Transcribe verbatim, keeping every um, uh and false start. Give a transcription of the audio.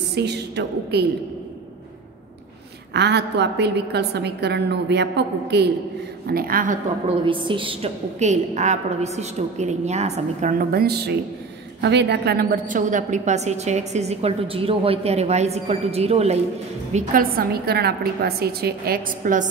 વિશિષ્ટ ઉકેલ. આ હતો આપેલ વિકલ સમીકરણનો વ્યાપક ઉકેલ અને આ હતો આપણો વિશિષ્ટ ઉકેલ. આ આપણો વિશિષ્ટ ઉકેલ અહીંયા આ સમીકરણનો બનશે. હવે દાખલા નંબર ચૌદ આપણી પાસે છે. X is equal to zero હોય ત્યારે Y is equal to zero લઈ વિકલ સમીકરણ આપણી પાસે છે એક્સ પ્લસ.